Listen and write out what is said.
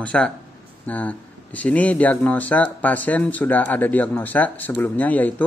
Nah, di sini diagnosa pasien sudah ada diagnosa sebelumnya, yaitu.